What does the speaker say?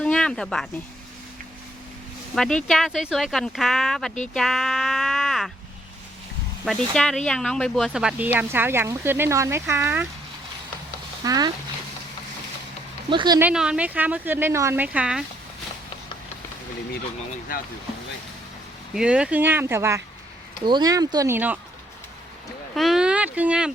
คืองามแถวบาทนี่ หวัดดีจ้าสวยๆก่อนค่ะหวัดดีจ้า หวัดดีจ้าหรือยังน้องใบบัวสวัสดียามเช้ายังเมื่อคืนได้นอนไหมคะ ฮะ เมื่อคืนได้นอนไหมคะ เมื่อคืนได้นอนไหมคะ ไม่ได้มีลูกน้องมันเศร้าถือของไว้ เยอะคืองามแถวว่า โอ้งามตัวนี้เนาะ ปาดคืองาม